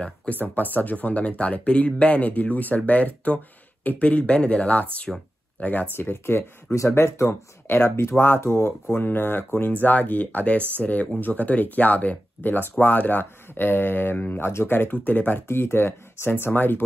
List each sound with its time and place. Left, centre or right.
0.3 s speech: left
5.9 s speech: left
6.9 s speech: left
8.9 s speech: left
9.7 s speech: left
14.5 s speech: left
15.0 s speech: left
15.4 s speech: left